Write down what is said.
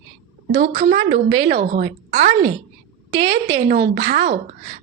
દુઃખમાં ડૂબેલો હોય અને તે તેનો ભાવ.